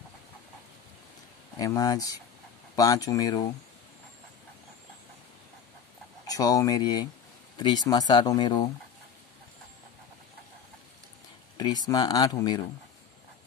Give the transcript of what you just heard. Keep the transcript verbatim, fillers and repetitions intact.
એમાં જ પાંચ ઉમેરો, છ ઉમેરીએ, ત્રીસમાં સાત ઉમેરો, ત્રીસમાં આઠ ઉમેરો.